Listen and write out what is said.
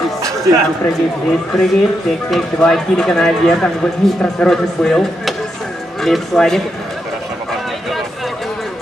Там прыгает, здесь прыгает. Тык-тык, два килика наверх. Там небольшой трансферочек был. Лип слайдик.